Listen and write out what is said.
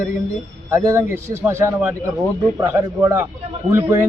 జరిగింది. అదేవిధంగా ఎస్సీ శ్మశాన వాటిక రోడ్డు ప్రహరీ కూడా కూలిపోయింది.